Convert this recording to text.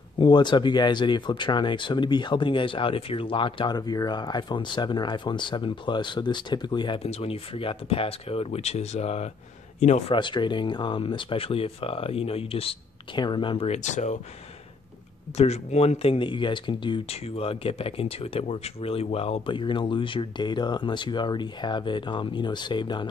What's up, you guys? Eddie at Fliptroniks. So I'm going to be helping you guys out if you're locked out of your iPhone 7 or iPhone 7 Plus. So this typically happens when you forgot the passcode, which is, you know, frustrating, especially if, you know, you just can't remember it. So there's one thing that you guys can do to get back into it that works really well, but you're going to lose your data unless you already have it, you know, saved on